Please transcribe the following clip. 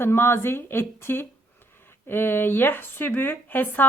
Mazi etti. Yehsübü hesap.